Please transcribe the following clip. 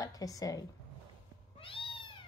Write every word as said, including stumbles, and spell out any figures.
What to say?